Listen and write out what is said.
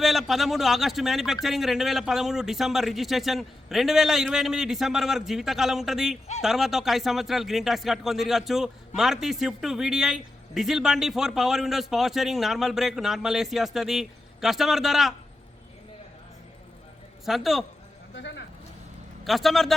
2013 August manufacturing, 2013 December registration, 2028 December వరకు జీవితకాలం ఉంటుంది. తర్వాత ఒక 5 సంవత్సరాలు గ్రీన్ ట్యాక్స్ కట్టుకొని తిరగచ్చు. మారుతి స్విఫ్ట్ VDI diesel బండి, four power windows, power steering, normal brake, normal AC వస్తుంది. కస్టమర్ ధర సంతు, కస్టమర్ ధర.